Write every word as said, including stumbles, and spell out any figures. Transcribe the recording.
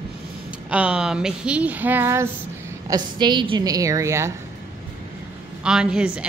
Um, he has a staging area on his